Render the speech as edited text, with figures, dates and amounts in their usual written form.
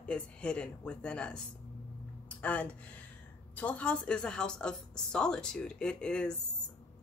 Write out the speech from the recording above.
Is hidden within us. And 12th house is a house of solitude. It is